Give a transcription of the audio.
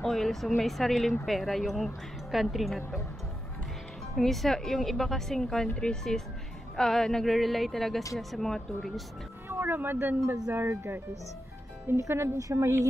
Oil. So may sariling pera yung country na to. Yung iba kasing countries is nagre-rely talaga sila sa mga tourist. Yung Ramadan Bazaar, guys. Hindi ko na din siya.